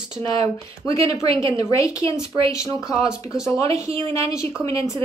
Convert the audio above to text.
To know. We're going to bring in the Reiki inspirational cards because a lot of healing energy coming into